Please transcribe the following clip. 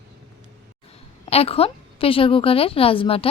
এখন প্রেশার কুকারের রাজমাটা।